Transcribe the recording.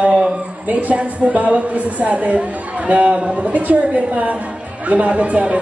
May chance po bawat isa sa atin na makapag-picture, pirma, lumapit sa amin.